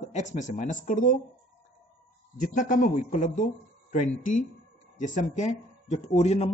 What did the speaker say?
तो x में से माइनस कर दो, जितना कम है वो इक्वल रख दो 20। जैसे हम कहें जो ओरिजिनल।